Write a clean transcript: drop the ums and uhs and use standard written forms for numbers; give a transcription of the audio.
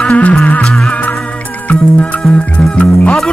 Ọ bụrụ.